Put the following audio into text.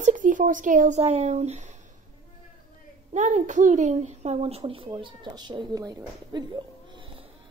64 scales I own, not including my 124s, which I'll show you later in the video.